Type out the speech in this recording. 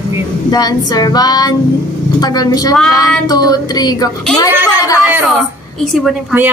Dancer. One. Ang tagal mo siya. 1, 2, 3, go. Mark Bonifacio. AC Bonifacio.